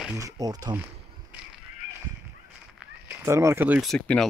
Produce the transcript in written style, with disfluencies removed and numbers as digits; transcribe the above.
Bir ortam. Danimarka'da yüksek binalar.